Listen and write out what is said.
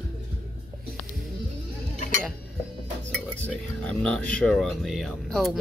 Yeah. So let's see. I'm not sure on the Oh.